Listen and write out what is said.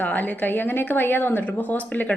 കാല് കൈ അങ്ങനെയൊക്കെ വയ്യാതെ വന്നിട്ട് ഇപ്പോൾ ഹോസ്പിറ്റലിൽ.